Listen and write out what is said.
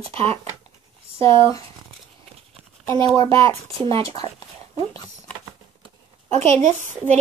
Pack. So, and then we're back to Magikarp. Oops. Okay, this video.